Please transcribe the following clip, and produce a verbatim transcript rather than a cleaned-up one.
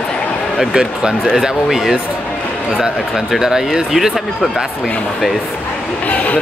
A good cleanser. Is that what we used? Was that a cleanser that I used? You just had me put Vaseline on my face.